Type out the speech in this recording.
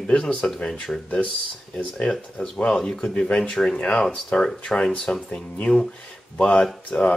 Business adventure, this is it as well. You could be venturing out, start trying something new, but